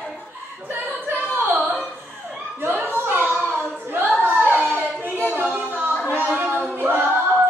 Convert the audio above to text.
최고 최고. 역시 역시 이게 묘미죠. 네, 이게 묘미입니다.